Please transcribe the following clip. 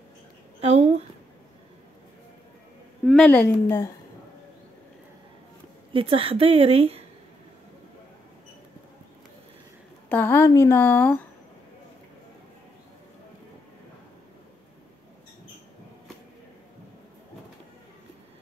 أو ملل لتحضير طعامنا.